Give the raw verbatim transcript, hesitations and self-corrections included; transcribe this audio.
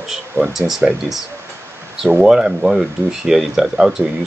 On things like this. So what I'm going to do here is that how to use.